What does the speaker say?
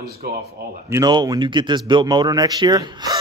And just go off all that. You know what? When you get this built motor next year,